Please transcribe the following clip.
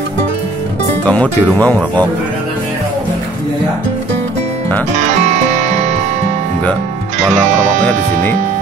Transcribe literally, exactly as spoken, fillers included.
Kamu di rumah ngerokok? Hah? Enggak, malah ngerokoknya di sini.